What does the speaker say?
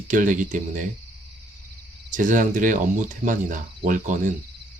직결되기 때문에 제사장들의 업무 태만이나 월권은